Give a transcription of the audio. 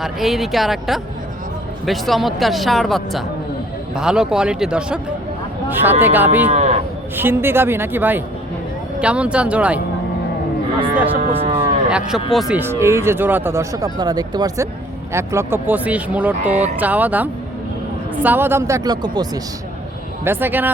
আর এইদিকে আর একটা বেশ চমৎকার ষাঁড় বাচ্চা, ভালো কোয়ালিটি দর্শক, সাথে গাভী, সিন্ধি গাভী নাকি ভাই? কেমন চান জোড়ায়? 125। এই যে জোড়াটা দর্শক আপনারা দেখতে পাচ্ছেন 1,25,000 মূলত চাওয়া দাম, চাওয়া দাম তো 1,25,000, বেচা কেনা।